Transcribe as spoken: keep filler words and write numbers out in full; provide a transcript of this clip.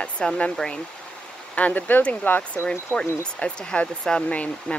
Cell membrane. And the building blocks are important as to how the cell membrane.